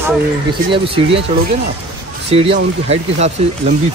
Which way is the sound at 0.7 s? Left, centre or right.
Centre.